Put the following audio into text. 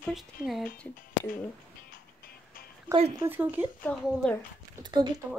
First thing I have to do, guys, let's go get the holder. Let's go get the holder.